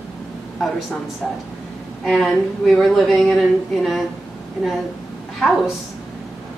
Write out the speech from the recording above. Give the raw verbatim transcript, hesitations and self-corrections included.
Outer Sunset. And we were living in, an, in, a, in a house.